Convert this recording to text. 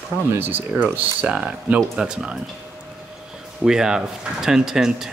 Problem is these arrows sag. Nope, that's 9. We have 10, 10, 10.